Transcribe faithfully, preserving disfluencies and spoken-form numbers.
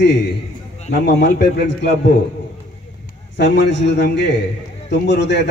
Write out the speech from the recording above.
ನಮ್ಮ Malpe friends club ಸನ್ಮಾನಿಸಿದ ನಮಗೆ ತುಂಬ ಹೃದಯದ.